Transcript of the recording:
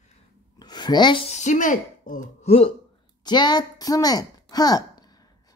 Freshman, 어허, gentleman, hot.